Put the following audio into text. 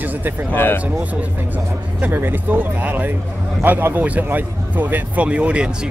Of different heights and all sorts of things like that. Never really thought of that. Like, I've always like thought of it from the audience. You